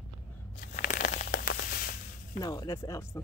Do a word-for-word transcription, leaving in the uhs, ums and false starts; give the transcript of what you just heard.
No, that's Elston.